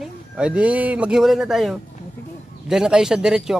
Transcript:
Ay di, maghiwalay na tayo. Diyan na kayo sa diretso.